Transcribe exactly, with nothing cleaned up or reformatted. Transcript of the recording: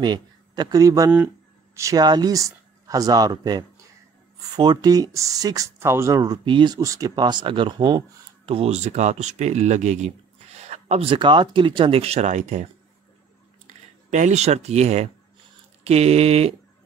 में तकरीबन छियालीस हज़ार रुपये, forty six thousand rupees उसके पास अगर हो तो वो ज़कात उस पर लगेगी। अब ज़कात के लिए चंद एक शराइत है। पहली शर्त यह है कि।